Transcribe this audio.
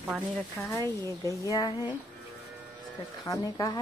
पानी रखा है। ये गैया है, इसका खाने का है।